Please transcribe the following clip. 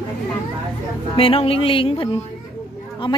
ແມ່ນ້ອງລິງລິງເພິ່ນເອົາມາ